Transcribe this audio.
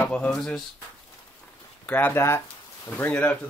Couple hoses. Grab that and bring it out to